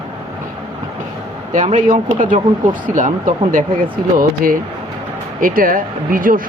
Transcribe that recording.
তাই আমরা এই অঙ্কটা যখন করছিলাম, তখন দেখা গেছিল যে এটা বিজোড়।